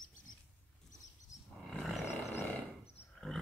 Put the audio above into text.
(no speech)